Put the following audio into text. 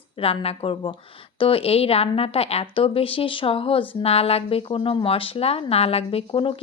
রান্না করব। তো এই রান্নাটা এত বেশি সহজ, না লাগবে কোনো মশলা, না লাগবে কোনো।